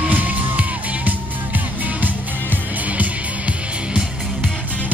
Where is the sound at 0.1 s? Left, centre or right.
Right.